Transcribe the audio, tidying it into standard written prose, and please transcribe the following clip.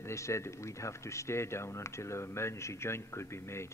They said we'd have to stay down until an emergency joint could be made.